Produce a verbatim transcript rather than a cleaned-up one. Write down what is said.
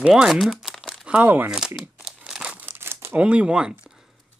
One Holo Energy. Only one.